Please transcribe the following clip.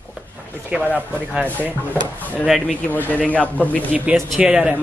इसके बाद आपको दिखा देते हैं रेडमी की वॉच दे देंगे आपको विद GPS 6000।